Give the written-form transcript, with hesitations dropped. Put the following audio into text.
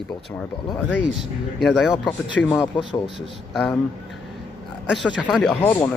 Tomorrow, but a lot of these, you know, they are proper 2 mile plus horses. As such, I find it a hard one to